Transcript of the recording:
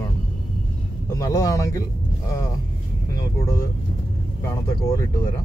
അത് നല്ലതാണെങ്കിൽ നിങ്ങൾക്കൂടെ അത് കാണത്തക്ക പോലെ ഇട്ട് തരാം.